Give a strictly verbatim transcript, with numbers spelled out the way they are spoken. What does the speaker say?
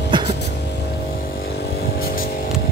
(no speech)